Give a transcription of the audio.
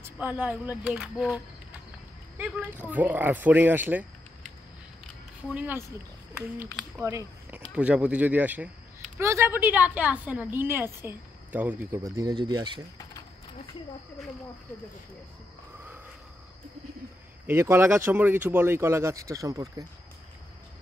গাছপালা এগুলো দেখবো, এগুলো। আর ফড়িং আসলে? ফড়িং আসলে কি করে? প্রজাপতি যদি আসে? প্রজাপতি রাতে আসে না, দিনে আসে। তখন কি করবে দিনে যদি আসে? এই যে কলা গাছ সম্পর্কে কিছু বলো, এই কলা গাছটা সম্পর্কে।